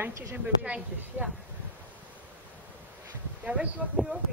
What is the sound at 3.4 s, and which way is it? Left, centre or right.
Speech, right.